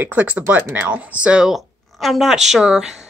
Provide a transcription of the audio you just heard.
It clicks the button now. So I'm not sure.